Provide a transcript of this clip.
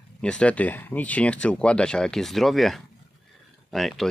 Niestety, nic się nie chce układać, a jak jest zdrowie, to